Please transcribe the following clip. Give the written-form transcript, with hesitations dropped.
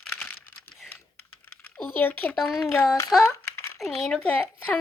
이렇게 넘겨서, 아니 이렇게.